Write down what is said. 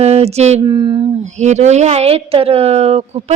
जे हिरोही आहेत तर खूपच.